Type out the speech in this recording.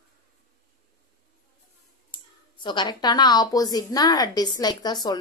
So கரெக்டான ஆப்போசிட்னா dislike தான் சொல்லணும்.